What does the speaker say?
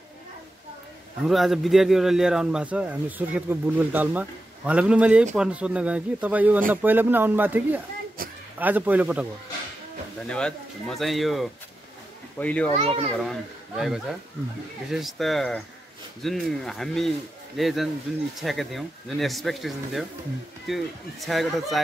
हाम्रो आज विद्यार्थीहरूलाई लिएर आउनु भएको छ हामी सुर्खेतको बुलबुल तालमा। उहाँलाई पनि मैले यही प्रश्न सोध्न गएँ कि तपाईँ योभन्दा पहिला पनि आउनु भएको थियो कि आज पहिलोपटक हो? धन्यवाद। म चाहिँ यो पहिलो अवलोकन भ्रमण रहेको छ। विशेष त जुन हामीले जुन इच्छाका थियौँ, जुन एक्सपेक्टेसन थियो, त्यो इच्छाको त।